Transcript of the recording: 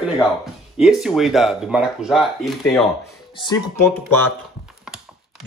Que legal. Esse whey do maracujá, ele tem, ó, 5,4.